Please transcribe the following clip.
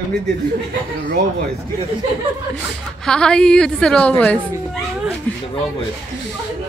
এমনি দিয়ে দিই, র ভয়েস, ঠিক আছে? হাই হইতেছে র ভয়েস। র ভয়েস।